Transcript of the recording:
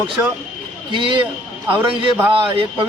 पक्ष की औरंगजेब हा एक पवित्र.